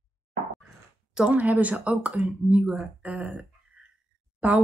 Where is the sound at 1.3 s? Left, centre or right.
Right.